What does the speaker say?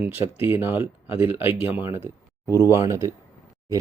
சக்தியினால் அதில் ஐக்கியமானது, உருவானது.